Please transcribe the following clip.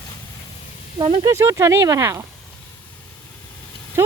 แล้วมันคือชุดเท่านี้บ่เฒ่า